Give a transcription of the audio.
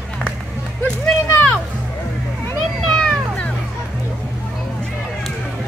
Where's Minnie Mouse? Minnie Mouse!